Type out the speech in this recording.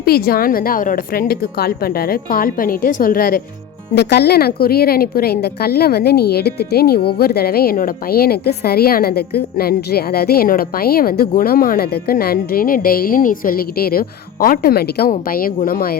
திருப்பி ஜான் வந்து அவரோட ஃப்ரெண்டுக்கு கால் பண்ணுறாரு. கால் பண்ணிவிட்டு சொல்கிறாரு, இந்த கல்லை நான் கொரியர் அனுப்புகிறேன், இந்த கல்லை வந்து நீ எடுத்துட்டு நீ ஒவ்வொரு தடவை என்னோட பையனுக்கு சரியானதுக்கு நன்றி, அதாவது என்னோட பையன் வந்து குணமானதுக்கு நன்றின்னு டெய்லி நீ சொல்லிக்கிட்டே இரு, ஆட்டோமேட்டிக்காக உன் பையன் குணமாயிரும்.